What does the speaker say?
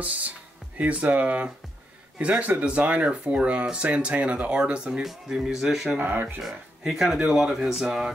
He's actually a designer for Santana, the artist, the musician. Okay. He kind of did a lot of his